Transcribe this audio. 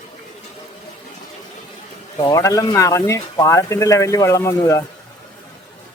തോടെല്ലാം നിറഞ്ഞ് പാലത്തിന്റെ ലെവലിൽ വെള്ളം വന്നതാ.